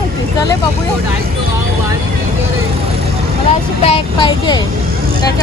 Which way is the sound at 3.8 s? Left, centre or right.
Centre.